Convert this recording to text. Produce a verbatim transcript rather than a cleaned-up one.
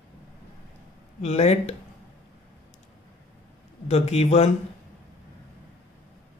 Let the given.